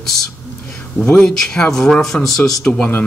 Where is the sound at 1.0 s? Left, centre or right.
Centre.